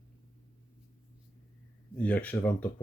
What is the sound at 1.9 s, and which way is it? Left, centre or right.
Speech, centre.